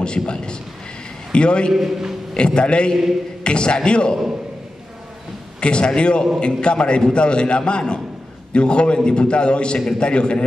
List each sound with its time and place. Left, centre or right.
0.0 s a man's voice: left
1.7 s a man's voice: centre
2.3 s a man's voice: left
5.6 s a man's voice: left